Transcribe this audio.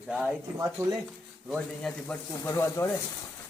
આ અહીંથી માથું લે, રોજ અહીંયાથી બટકું ભરવા દોડે.